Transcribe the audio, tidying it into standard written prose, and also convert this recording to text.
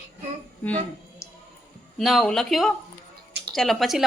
9 લખ્યું. ચલો, પછી.